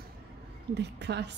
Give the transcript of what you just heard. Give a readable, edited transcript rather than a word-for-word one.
De casă.